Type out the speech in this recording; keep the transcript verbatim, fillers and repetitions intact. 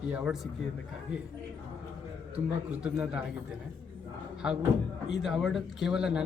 ಈ ಅವಾರ್ಡ್ ಸಿಕ್ಕಿದ್ದಕ್ಕಾಗಿ ತುಂಬ ಕೃತಜ್ಞತೆ ಆಗಿದ್ದೇನೆ. ಹಾಗೂ ಇದು ಅವಾರ್ಡ್ ಕೇವಲ.